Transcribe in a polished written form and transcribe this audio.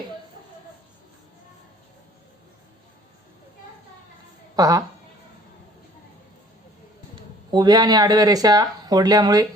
पहा, उभ्या आणि आडव्या रेषा ओढल्यामुळे.